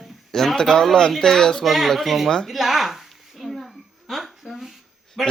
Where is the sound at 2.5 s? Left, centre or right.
Centre.